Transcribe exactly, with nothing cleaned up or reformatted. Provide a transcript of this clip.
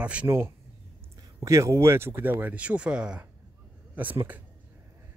عرف شنو، وكيغوات وكذا وهذه. شوف اسمك.